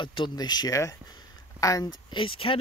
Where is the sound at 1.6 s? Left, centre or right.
Left.